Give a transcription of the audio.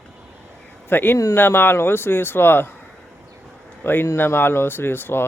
ফাইন্না মা'আল উসরি ইউসরা, ওয়া ইন্না মা'আল উসরি ইউসরা।